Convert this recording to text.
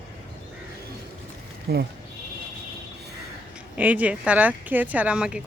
এই যে তারা খেয়েছে আর আমাকে।